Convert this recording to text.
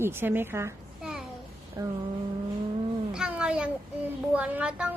อีกใช่ไหมคะ ใช่ อ๋อ ถ้าเรายังบวชเราต้อง